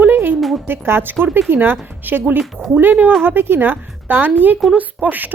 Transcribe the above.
এই মুহূর্তে কাজ করবে কিনা, সেগুলি খুলে নেওয়া হবে কিনা তা নিয়ে কোনো স্পষ্ট।